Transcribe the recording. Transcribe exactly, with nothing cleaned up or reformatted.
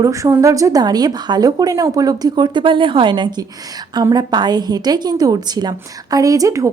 সৌন্দর্য দাঁড়িয়ে ভালো করে না উপলব্ধি করতে পারলে হয় নাকি? আমরা পায়ে হেঁটেই কিন্তু উঠছিলাম। আর এই যে।